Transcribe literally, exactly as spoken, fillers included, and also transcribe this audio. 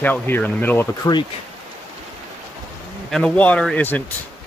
Out here in the middle of a creek, and the water isn't